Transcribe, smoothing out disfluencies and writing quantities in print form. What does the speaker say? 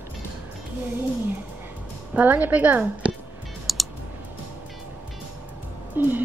Palanya pegang.